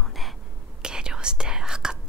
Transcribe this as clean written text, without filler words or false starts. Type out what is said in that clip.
をね計量して測っ